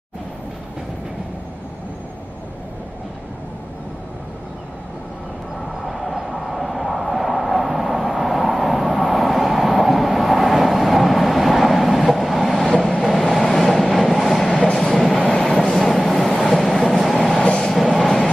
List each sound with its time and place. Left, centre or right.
5.9 s train: centre
15.3 s vehicle: centre
17.4 s train: centre